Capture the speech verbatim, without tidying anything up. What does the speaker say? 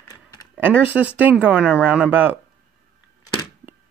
And there's this thing going around about.